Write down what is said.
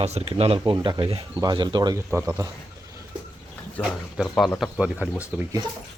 Circuit नानाला पाहून टाकायचे. भाज्याला तेवढा घेतो आता. आता त्याला पाला टाकतो आधी खाली मस्तपैकी.